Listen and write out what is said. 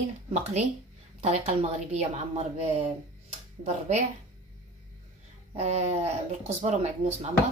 مقلي بالطريقة المغربية، معمر بالربيع، بالقزبر ومعدنوس معمر.